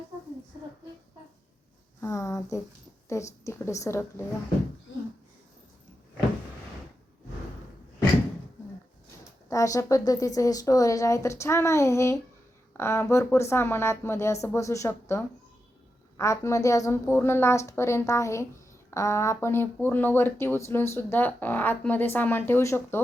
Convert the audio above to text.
हां, ते ते तिकडे सरकले. तर अशा पद्धतीचं हे स्टोरेज आहे. तर छान आहे हे. भरपूर सामान आतमध्ये असं बसू शकतं. आतमध्ये अजून पूर्ण लास्टपर्यंत आहे. आपण हे पूर्ण वरती उचलून सुद्धा आतमध्ये सामान ठेवू शकतो.